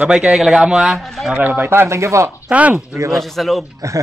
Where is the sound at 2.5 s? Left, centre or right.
Right.